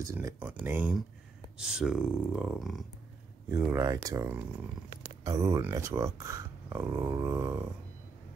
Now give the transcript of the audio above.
The network name. So you write Aurora Network, Aurora.